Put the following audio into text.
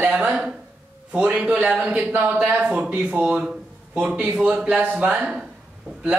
11, 4 into 11 कितना होता है 44, 44 प्लस 1 प्लस।